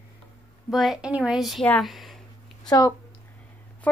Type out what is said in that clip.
But anyways, yeah. So.